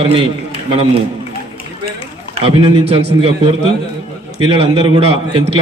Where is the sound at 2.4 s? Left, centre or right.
Right.